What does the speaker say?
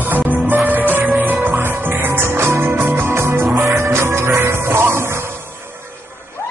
My beginning, my end, my nuclear bomb.